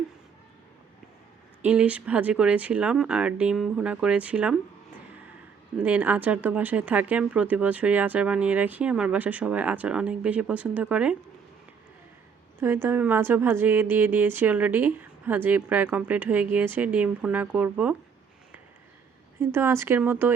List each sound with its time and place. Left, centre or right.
1.6 s speech: centre
5.8 s speech: centre
12.5 s speech: centre
19.4 s speech: centre